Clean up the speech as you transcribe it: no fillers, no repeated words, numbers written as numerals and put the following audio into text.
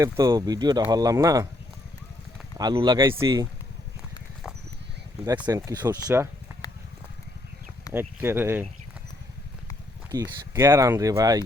তো ভিডিওটা হল্লাম না, আলু লাগাইছি, দেখছেন কি সর্ষা, একেবারে কি গ্যারান রে ভাই।